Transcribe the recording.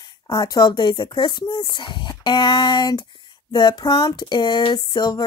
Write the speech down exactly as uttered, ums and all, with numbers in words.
uh, twelve Days of Christmas, and the prompt is Silver.